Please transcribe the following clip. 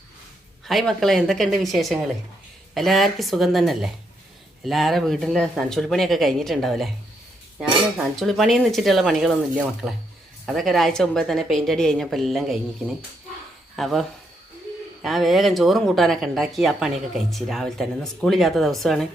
Hi മക്കളെ, എന്തൊക്കെയുണ്ട് വിശേഷങ്ങൾ? എല്ലാവർക്കും സുഖം തന്നെയല്ലേ? എല്ലാവരുടെ വീട്ടിലെ നനച്ചുള്ളിപ്പണിയൊക്കെ കഴിഞ്ഞിട്ടുണ്ടാവില്ലേ? ഞാൻ നനച്ചുള്ളിപ്പണിയെന്ന് വെച്ചിട്ടുള്ള പണികളൊന്നും ഇല്ല മക്കളെ. അതൊക്കെ ഒരാഴ്ച മുമ്പേ തന്നെ പെയിന്റ് അടി കഴിഞ്ഞപ്പോൾ എല്ലാം കഴിഞ്ഞിരിക്കണ്. അപ്പോൾ ഞാൻ വേഗം ചോറും കൂട്ടാനൊക്കെ ഉണ്ടാക്കി ആ പണിയൊക്കെ കഴിച്ച് രാവിലെ തന്നെ. ഇന്ന് സ്കൂളില്ലാത്ത ദിവസമാണ്.